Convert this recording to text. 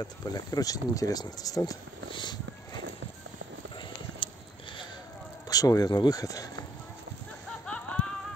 Поля. Короче, неинтересно этот стенд. Пошел я на выход.